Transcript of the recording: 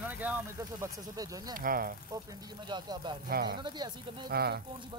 उन्होंने कहा हम इधर से बक्से से भेजेंगे। हाँ। और पिंडी में जाके आप बैठ जाएंगे। इन्होंने भी ऐसे ही करना है। हाँ। कौन सी?